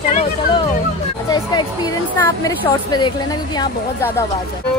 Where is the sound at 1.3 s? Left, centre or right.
Centre.